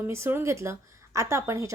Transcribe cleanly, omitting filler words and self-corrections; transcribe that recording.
मिसळून घेतलं. आता आपण ह्याच्या